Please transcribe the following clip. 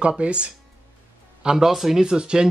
Copies. And also you need to change